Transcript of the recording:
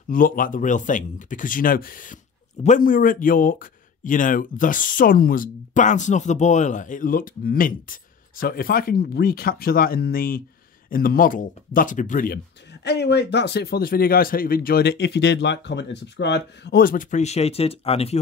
look like the real thing. Because, you know, when we were at York, you know, the sun was bouncing off the boiler. It looked mint. So if I can recapture that in the model, that'd be brilliant. Anyway, that's it for this video, guys. Hope you've enjoyed it. If you did, like, comment, and subscribe. Always much appreciated. And if you